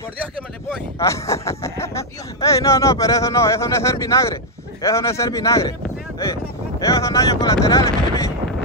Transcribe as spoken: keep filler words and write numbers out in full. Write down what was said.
Por Dios que me le voy. Ey, no, no, pero eso no, eso no es ser vinagre. Eso no es ser vinagre. Ey, esos son daños colaterales, mi.